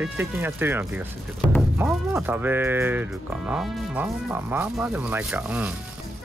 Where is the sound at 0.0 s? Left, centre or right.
Centre.